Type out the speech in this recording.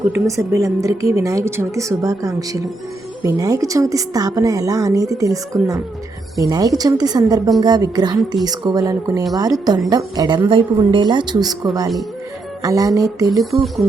కుటుంబ సభ్యులందరికీ వినాయక చవితి శుభాకాంక్షలు. వినాయక చవితి స్థాపన ఎలా అనేది తెలుసుకుందాం. వినాయక చవితి సందర్భంగా విగ్రహం తీసుకోవాలనుకునేవారు తొండం ఎడం వైపు ఉండేలా చూసుకోవాలి. అలానే తెలుపు,